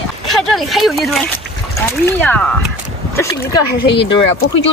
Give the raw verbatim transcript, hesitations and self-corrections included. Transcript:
看这里还有一堆，哎呀，这是一个还是一对啊？不会就。